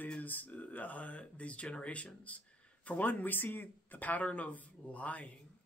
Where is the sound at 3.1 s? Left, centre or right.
Left.